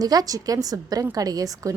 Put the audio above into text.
ముందుగా చికెన్ శుభ్రం కడిగేసుకుని.